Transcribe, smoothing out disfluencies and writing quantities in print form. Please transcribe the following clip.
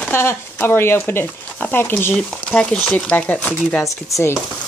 I've already opened it. I packaged it back up so you guys could see.